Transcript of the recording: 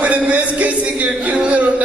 Gonna miss kissing your cute little.